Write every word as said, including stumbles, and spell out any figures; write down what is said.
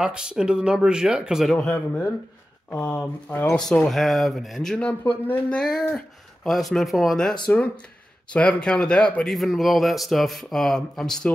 Into the numbers yet because I don't have them in. Um, I also have an engine I'm putting in there. I'll have some info on that soon. So I haven't counted that, but even with all that stuff, um, I'm still